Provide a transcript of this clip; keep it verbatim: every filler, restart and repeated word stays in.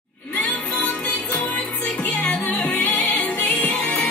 And if all things work together in the end.